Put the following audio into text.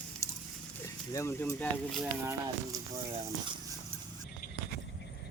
இதே முட்டை முட்டையாக இருக்குது, நானும் அதுக்கு போக வேகமாக.